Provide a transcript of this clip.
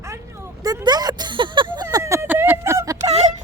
Ano? Det-det!